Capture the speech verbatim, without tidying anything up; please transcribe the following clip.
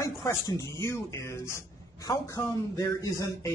My question to you is, how come there isn't a